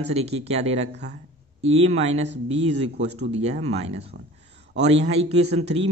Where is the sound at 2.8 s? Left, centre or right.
Right.